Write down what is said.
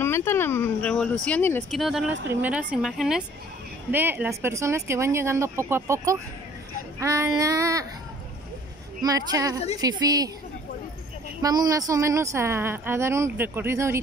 Monumento a la Revolución y les quiero dar las primeras imágenes de las personas que van llegando poco a poco a la marcha fifí. Vamos más o menos a dar un recorrido ahorita.